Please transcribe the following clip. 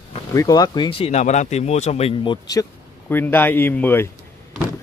Quý cô bác, quý anh chị nào mà đang tìm mua cho mình một chiếc Hyundai i10.